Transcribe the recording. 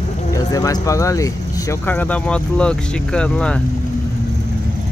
E os demais pagam ali. Ixi, é o cara da moto louco esticando lá.